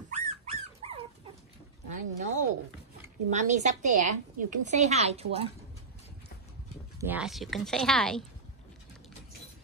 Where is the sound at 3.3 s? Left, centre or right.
Right.